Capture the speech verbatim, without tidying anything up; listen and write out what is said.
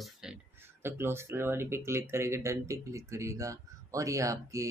Friend. तो close friend वाली पे क्लिक करेगा, डन पे क्लिक करिएगा और ये आपके।